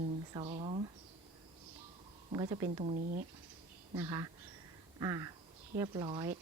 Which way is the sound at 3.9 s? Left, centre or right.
Centre.